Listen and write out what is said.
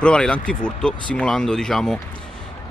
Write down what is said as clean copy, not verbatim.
Provare l'antifurto simulando, diciamo,